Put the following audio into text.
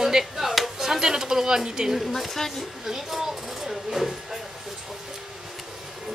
で3点のところが2点。まさに。